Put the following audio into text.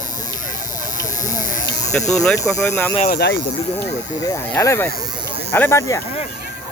કે તું લોટ કોસો એમાં અમે હવે જાય તો બીજું શું હોય? તું રે અહીં. હાલે ભાઈ, હાલે બાટિયા.